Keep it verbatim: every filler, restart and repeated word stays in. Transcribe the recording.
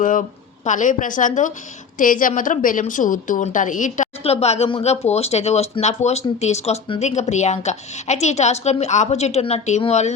పల్లవి ప్రశాంత్, తేజ మాత్రం బెలూన్స్ ఊదుతూ ఉంటారు. ఈ టాస్క్లో భాగంగా పోస్ట్ అయితే వస్తుంది. ఆ పోస్ట్ని తీసుకొస్తుంది ఇంకా ప్రియాంక. అయితే ఈ టాస్క్లో మీ ఆపోజిట్ ఉన్న టీం వాళ్ళని.